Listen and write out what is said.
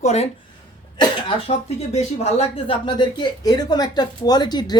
করেন। আর সব থেকে বেশি ভালো লাগতেছে আপনাদেরকে এরকম একটা কোয়ালিটি।